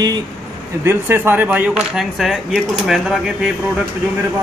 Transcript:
दिल से सारे भाइयों का thanks है। ये कुछ महिंद्रा के थे प्रोडक्ट जो मेरे पास।